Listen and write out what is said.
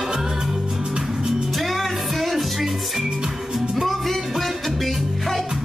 Dance in the streets, move it with the beat. Hey.